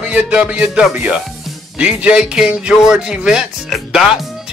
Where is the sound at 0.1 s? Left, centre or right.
Centre.